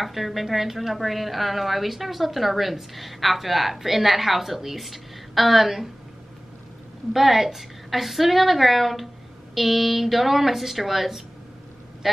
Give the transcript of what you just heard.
After my parents were separated. I don't know why, we just never slept in our rooms after that, in that house at least. But I was sleeping on the ground and don't know where my sister was.